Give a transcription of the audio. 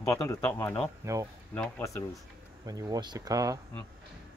Bottom to top, no? No. No? What's the rules? When you wash the car,